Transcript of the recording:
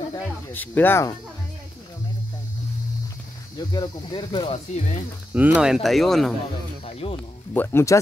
Cuidado. Yo quiero cumplir, pero así, ¿ve? 91. 91. Muchachos.